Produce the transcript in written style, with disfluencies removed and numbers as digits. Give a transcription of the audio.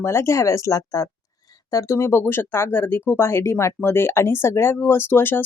मला घ्याव्याच लागतात. तर तुम्ही बघू शकता गर्दी खूप आहे डीमार्टमध्ये आणि सगळ्या वस्तू अशा.